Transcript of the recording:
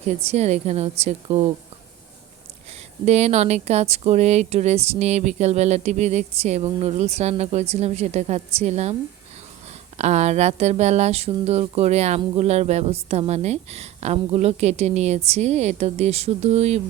রেখেছি। আর এখানে হচ্ছে কোক। দেন অনেক কাজ করে একটু রেস্ট নিয়ে বিকালবেলা টিভি দেখছি এবং নুডলস রান্না করেছিলাম, সেটা খাচ্ছিলাম। আর রাতের বেলা সুন্দর করে আমগুলার ব্যবস্থা, মানে আমগুলো কেটে নিয়েছি। এটা দিয়ে শুধুই।